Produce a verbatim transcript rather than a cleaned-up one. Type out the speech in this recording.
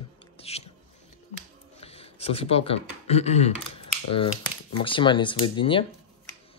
Отлично. Селфи-палка э, в максимальной своей длине.